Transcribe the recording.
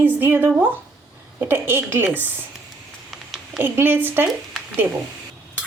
দিয়ে দেবো, এটা এগলেসটাই দেবো।